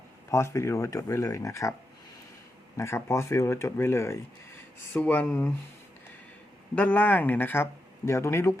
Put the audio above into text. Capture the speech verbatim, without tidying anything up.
Pause วิดีโอแล้วจดไว้เลยนะครับ นะครับ pause วิดีโอแล้วจดไว้เลย ส่วน ด้านล่างเนี่ยนะครับ เดี๋ยวตรงนี้ลูก